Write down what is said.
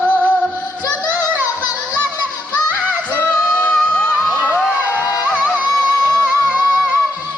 সুদূর বাংলাতে বাসে।